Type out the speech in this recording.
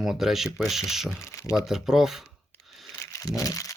До речі, пише, що waterproof. Ну,